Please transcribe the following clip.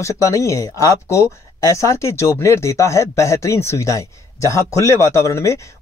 आवश्यकता नहीं है। आपको SRK Jobnet देता है बेहतरीन सुविधाएं, जहां खुले वातावरण में।